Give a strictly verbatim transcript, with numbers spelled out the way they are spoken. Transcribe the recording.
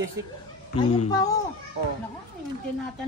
Mm. Ayun pa oh. Oh. Naku, yung tinatan.